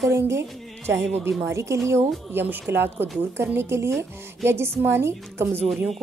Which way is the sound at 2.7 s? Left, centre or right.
Right.